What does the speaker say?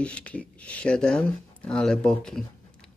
37, ale boki.